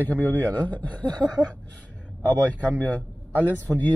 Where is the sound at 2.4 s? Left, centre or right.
Left.